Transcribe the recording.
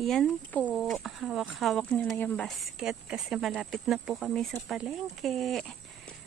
Yan po, hawak-hawak niyo na yung basket kasi malapit na po kami sa palengke.